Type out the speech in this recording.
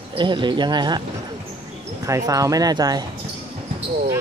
เอ๊ะหรือยังไงฮะ ใครฟาวไม่แน่ใจ